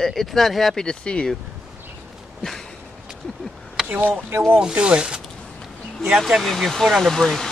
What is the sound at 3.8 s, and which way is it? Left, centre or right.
Speech, right.